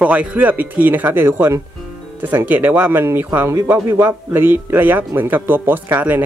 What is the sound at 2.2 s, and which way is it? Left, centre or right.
Speech, right.